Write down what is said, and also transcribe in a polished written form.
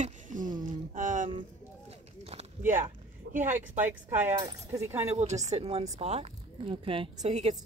Yeah, he hikes, bikes, kayaks, because he kind of will just sit in one spot. Okay. So he gets